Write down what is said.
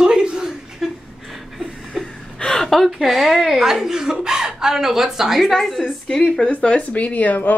Wait, look. Okay. I don't know what size. You're nice and skinny for this though. It's medium. Oh.